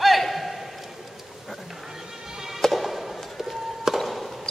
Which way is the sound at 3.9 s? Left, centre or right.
Centre.